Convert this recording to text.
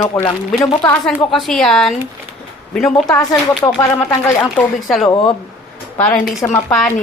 Ko lang. Binubutasan ko kasi yan. Binubutasan ko to para matanggal ang tubig sa loob. Para hindi siya mapani.